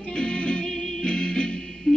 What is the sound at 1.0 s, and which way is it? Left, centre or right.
Music, left.